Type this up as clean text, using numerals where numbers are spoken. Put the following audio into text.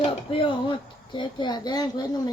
Piyo, ngot, cek ya, deng,